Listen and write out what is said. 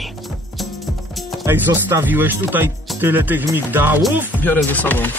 Ej, zostawiłeś tutaj tyle tych migdałów? Biorę ze sobą.